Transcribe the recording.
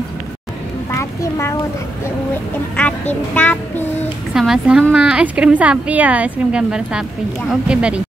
Pati mau UM Atim tapi. Sama-sama, es krim sapi ya, es krim gambar sapi. Ya. Oke, Bari.